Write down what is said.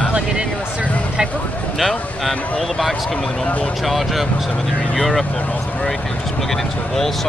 Plug it into a certain type of? No, all the bikes come with an onboard charger, so whether you're in Europe or North America, you just plug it into a wall socket.